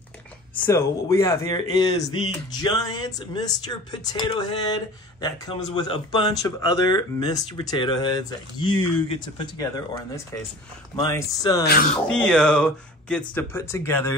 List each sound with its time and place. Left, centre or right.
0.7 s speech: centre